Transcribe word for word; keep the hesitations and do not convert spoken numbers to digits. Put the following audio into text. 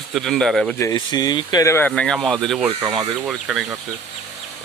എടുത്തിട്ടുണ്ട് അറിയാം. അപ്പൊ ജെ സി ബിക്ക് വരെ വരണമെങ്കിൽ ആ മതിൽ പൊളിക്കണം. മതിൽ പൊളിക്കണമെങ്കിൽ കുറച്ച്.